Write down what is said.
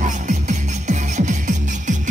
(no speech)